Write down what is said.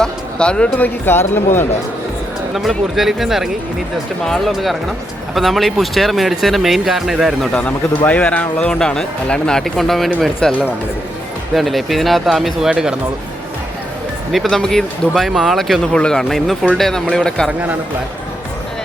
താഴോട്ട് നോക്കി കാറെല്ലാം പോകുന്നുണ്ടോ? നമ്മൾ ബുർജ് ഖലീഫയിൽ നിന്ന് ഇറങ്ങി ഇനി ജസ്റ്റ് മാളിലൊന്ന് കറങ്ങണം. അപ്പോൾ നമ്മൾ ഈ പുഷ് ചെയർ മേടിച്ചതിന്റെ മെയിൻ കാരണം ഇതായിരുന്നു കേട്ടോ. നമുക്ക് ദുബായ് വരാനുള്ളത് കൊണ്ടാണ്, അല്ലാണ്ട് നാട്ടിൽ കൊണ്ടുപോകാൻ വേണ്ടി മേടിച്ചതല്ല നമ്മളിത്. ഇത് കണ്ടില്ലേ, ഇപ്പോൾ ഇതിനകത്ത് ആമി സുഖമായിട്ട് കിടന്നോളൂ. ഇനിയിപ്പോൾ നമുക്ക് ഈ ദുബായ് മാളൊക്കെ ഒന്ന് ഫുള്ള് കാണണം. ഇന്ന് ഫുൾ ഡേ നമ്മളിവിടെ കറങ്ങാനാണ് പ്ലാൻ.